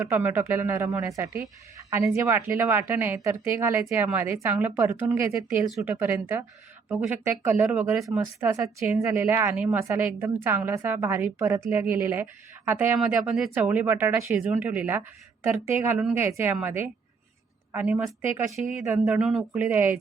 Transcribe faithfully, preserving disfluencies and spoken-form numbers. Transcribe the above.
Tomato आपल्याला नरम होण्यासाठी. आणि जे वाटलेलं वाटण आहे तर ते घालायचे यामध्ये. चांगलं परतून घ्यायचे तेल सुटेपर्यंत. बघू शकता कलर वगैरे मस्त असा चेंज झालेला आहे आणि मसाला एकदम चांगला असा भारी परतल्या गेलेला आहे. आता यामध्ये आपण जे चवळी बटाटा शिजवून ठेवलेला तर ते घालून घ्यायचे यामध्ये आणि मस्त एक अशी दणदणून उकळी द्यायची.